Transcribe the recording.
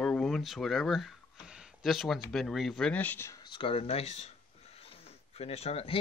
Wounds, whatever. This one's been refinished. It's got a nice finish on it. Hey,